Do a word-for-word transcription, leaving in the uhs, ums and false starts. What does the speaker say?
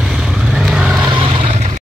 (no speech)